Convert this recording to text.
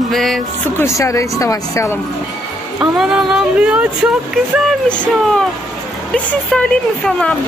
Ve squishy arayışına başlayalım. Aman Allah'ım Rüya, çok güzelmiş o. Bir şey söyleyeyim mi sana?